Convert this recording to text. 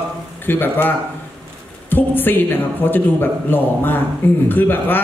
คือแบบว่า ทุกซีนนะครับเขาจะดูแบบหล่อมากคือแบบว่า